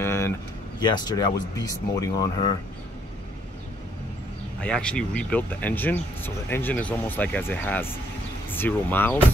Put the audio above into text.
And yesterday I was beast moding on her. I actually rebuilt the engine, so the engine is almost like as it has 0 miles.